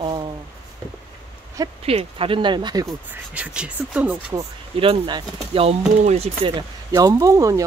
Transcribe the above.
해필 다른 날 말고 이렇게 습도 높고 이런 날 연봉을 식재를. 연봉은요.